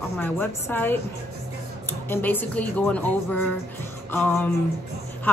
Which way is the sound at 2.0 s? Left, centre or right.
Centre.